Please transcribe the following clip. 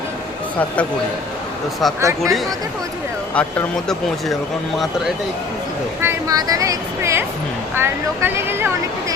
7টা 20। তো 7টা 20, মধ্যে পৌঁছে যাবো। 8টার মধ্যে পৌঁছে যাবো, কারণ মাত্রা এটা এক্সপ্রেস তো। হ্যাঁ, মা তারা এক্সপ্রেস। আর লোকালে গেলে অনেকটা।